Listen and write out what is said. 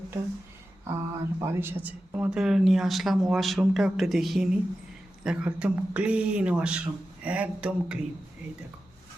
একটা আর বালিশ আছে। তোমাদের নিয়ে আসলাম ওয়াশরুমটা একটু দেখিয়ে নিই। দেখো একদম ক্লিন ওয়াশরুম, একদম ক্লিন। এই দেখো।